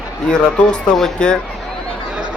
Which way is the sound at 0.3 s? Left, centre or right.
Centre.